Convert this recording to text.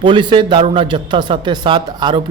પોલીસે દારૂના જથ્થા સાથે 7 આરોપી.